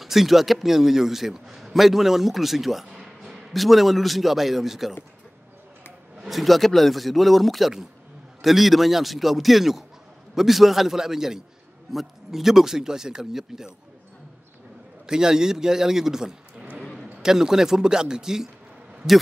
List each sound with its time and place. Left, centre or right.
0.0 s a man's voice: centre
6.2 s a man's voice: centre
15.0 s speech: centre
16.5 s a sound: right
17.2 s speech: centre